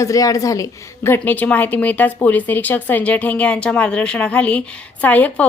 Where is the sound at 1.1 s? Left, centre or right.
Left.